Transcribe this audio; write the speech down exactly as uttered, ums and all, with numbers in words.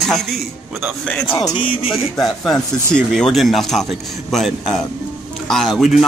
T V with a fancy T V. Oh, Look at that fancy T V. We're getting off topic, but uh, uh, we do not.